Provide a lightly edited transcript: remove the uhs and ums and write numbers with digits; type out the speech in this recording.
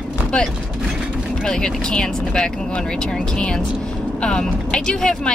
But you can probably hear the cans in the back. I'm going to return cans. I do have my